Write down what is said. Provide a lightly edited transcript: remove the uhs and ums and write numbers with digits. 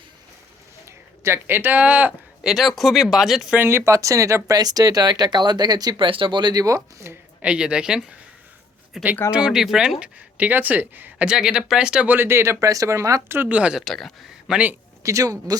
যাক, এটা খুবই বাজেট ফ্রেন্ডলি পাচ্ছেন। এটা প্রাইসটা, এটা একটা কালার দেখাচ্ছি, প্রাইসটা বলে দিব। এই যে দেখেন, একটু ডিফারেন্ট, ঠিক আছে। যাক, এটা প্রাইসটা বলে দিই, এটা প্রাইসটা আবার মাত্র 2000 টাকা। মানে কিছু।